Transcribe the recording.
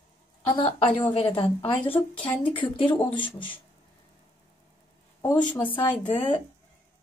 Ana aloe vera'dan ayrılıp kendi kökleri oluşmuş. Oluşmasaydı.